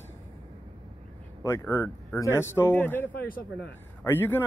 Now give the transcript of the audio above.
Like Ernesto? Sir, are you gonna identify yourself or not? Are you gonna